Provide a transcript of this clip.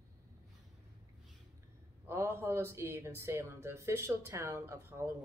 All Hallows Eve in Salem, the official town of Halloween.